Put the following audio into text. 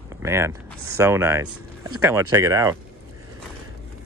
Man, so nice. I just kind of want to check it out.